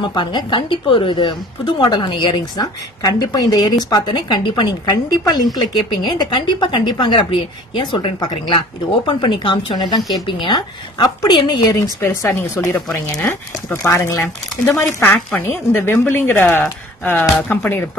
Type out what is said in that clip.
பாருங்க. கண்டிப்பா ஒரு இது புது மாடலான இயரிங்ஸ் தான். கண்டிப்பா இந்த இயரிங்ஸ் பார்த்தோன்னே கண்டிப்பா நீங்க கண்டிப்பா லிங்க்ல கேட்பீங்க. இந்த கண்டிப்பா கண்டிப்பாங்கிற அப்படி ஏன் சொல்றேன்னு பாக்குறீங்களா? இது ஓபன் பண்ணி காமிச்சோன்னே தான் கேட்பீங்க, அப்படி என்ன இயரிங்ஸ் பெருசா நீங்க சொல்லிட போறீங்கன்னு. இப்ப பாருங்களேன், இந்த மாதிரி பேக் பண்ணி இந்த வெம்பிலிங்கிற கம்பெனி.